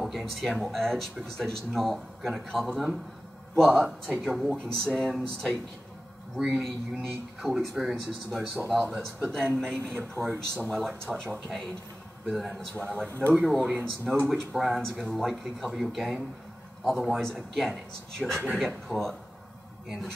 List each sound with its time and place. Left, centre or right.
0.0 s speech: centre
7.4 s a man's voice: centre
9.9 s speech: right
10.6 s speech: centre